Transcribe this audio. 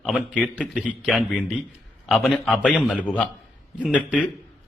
അവൻ കേട്ട് ഗ്രഹിക്കാൻ വേണ്ടി അവന് അഭയം നൽകുക. എന്നിട്ട്